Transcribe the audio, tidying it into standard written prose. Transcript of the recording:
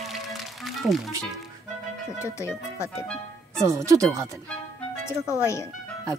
ポンポンしてる。そう、ちょっとよくかかってる。そうそう、ちょっとよかったね。口が可愛いよね。あ、